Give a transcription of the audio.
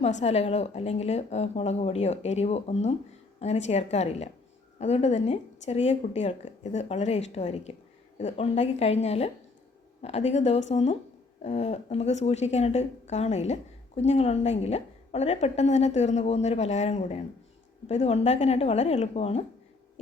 മസാലകളോ അല്ലെങ്കിൽ മുളക് പൊടിയോ എരിവോ ഒന്നും അങ്ങനെ ചേർക്കാറില്ല. അതുകൊണ്ട് തന്നെ ചെറിയ കുട്ടികൾക്ക് ഇത് വളരെ ഇഷ്ടമായിരിക്കും. ഇത് ഉണ്ടാക്കി കഴിഞ്ഞാൽ അധിക ദിവസമൊന്നും നമുക്ക് സൂക്ഷിക്കാനായിട്ട് കാണില്ല. കുഞ്ഞുങ്ങളുണ്ടെങ്കിൽ വളരെ പെട്ടെന്ന് തന്നെ തീർന്നു പോകുന്നൊരു പലഹാരം കൂടെയാണ്. അപ്പോൾ ഇത് ഉണ്ടാക്കാനായിട്ട് വളരെ എളുപ്പമാണ്.